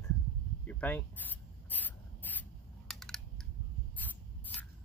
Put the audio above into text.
Your paint.